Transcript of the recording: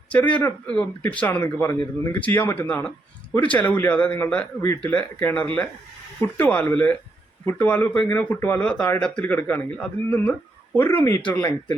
ചെറിയൊരു ടിപ്സാണ് നിങ്ങൾക്ക് പറഞ്ഞിരുന്നത്. നിങ്ങൾക്ക് ചെയ്യാൻ പറ്റുന്നതാണ്. ഒരു ചിലവില്ലാതെ നിങ്ങളുടെ വീട്ടിലെ കിണറിലെ ഫുട്ട് വാൽവ് ഇപ്പോൾ ഇങ്ങനെ ഫുട്ട് വാൽവ് താഴെ ഡെപ്തിൽ കിടക്കുകയാണെങ്കിൽ അതിൽ നിന്ന് 1 മീറ്റർ ലെങ്ത്തിൽ